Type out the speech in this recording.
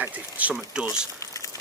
If something does